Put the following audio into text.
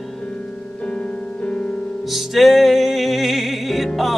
State.